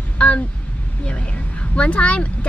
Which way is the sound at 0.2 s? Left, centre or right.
Left.